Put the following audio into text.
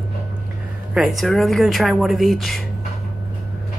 Right, so we're only going to try one of each.